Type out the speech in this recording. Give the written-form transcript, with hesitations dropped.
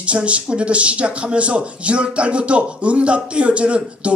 2019년도 시작하면서 1월 달부터 응답되어지는.